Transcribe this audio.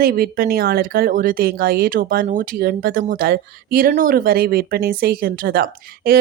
விற்பனையாளர்கள் ஒரு தேங்காயை ரூபாய் 180 முதல் 200 வரை விற்பனை செய்கின்றது.